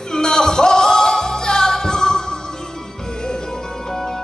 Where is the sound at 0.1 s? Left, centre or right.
Centre.